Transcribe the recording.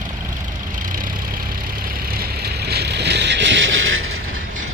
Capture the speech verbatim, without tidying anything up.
(no speech)